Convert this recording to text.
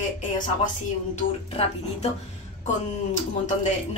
Os hago así un tour rapidito con un montón de